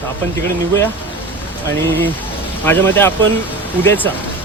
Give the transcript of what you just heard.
आपण तिकडे निघूया आणि माझ्या मते आपण उद्याचा.